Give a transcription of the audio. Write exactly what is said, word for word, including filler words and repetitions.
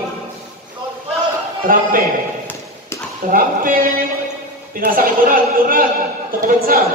Trampe. Trampe. Pinasa kay Duran. Duran. To Kabansa.